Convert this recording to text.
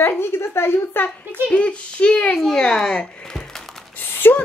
Веронике достаются печенье. Все.